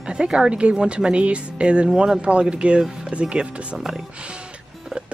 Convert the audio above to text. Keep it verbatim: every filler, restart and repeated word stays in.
I think I already gave one to my niece, and then one I'm probably gonna give as a gift to somebody. But